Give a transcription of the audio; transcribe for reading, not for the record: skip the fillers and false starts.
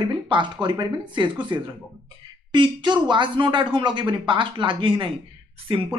Past କରିପାରିବେନି, ସେଜ୍କୁ says ରହିବ। Teacher was not at home ଲଗେଇବେନି, past ଲାଗେ ହିଁ ନାହିଁ। ସିମ୍ପଲ୍।